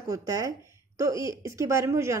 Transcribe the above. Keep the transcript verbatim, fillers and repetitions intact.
होता है, तो इसके बारे में।